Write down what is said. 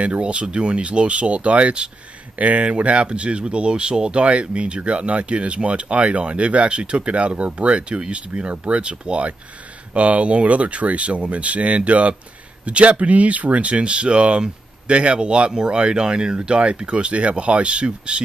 And they're also doing these low salt diets. And what happens is with a low salt diet, it means you're not getting as much iodine. They've actually took it out of our bread too. It used to be in our bread supply, along with other trace elements. And the Japanese, for instance, they have a lot more iodine in their diet because they have a high sea